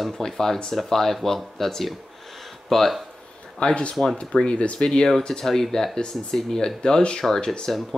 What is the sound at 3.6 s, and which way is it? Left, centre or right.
Speech, left.